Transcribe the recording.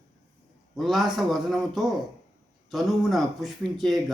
ఉల్లాస వదనముతో తనువున పుష్పించే.